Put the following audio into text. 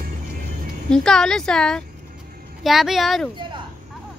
ఇంకా అవలేదు సార్. 56.